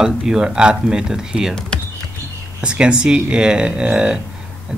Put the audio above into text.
Your add method here. As you can see,